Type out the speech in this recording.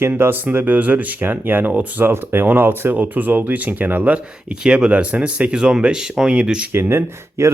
Üçgeni de aslında bir özel üçgen. Yani 36, 16, 30 olduğu için kenarlar 2'ye bölerseniz 8, 15, 17 üçgeninin yarısı.